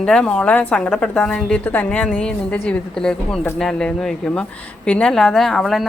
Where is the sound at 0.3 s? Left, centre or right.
Left.